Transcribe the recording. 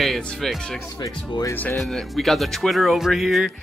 Hey, it's fixed, boys. And we got the Twitter over here.